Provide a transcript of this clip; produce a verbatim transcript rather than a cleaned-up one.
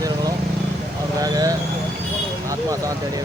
இருக்கணும். அவருக்காக ஆத்மா சாந்தி அடைய.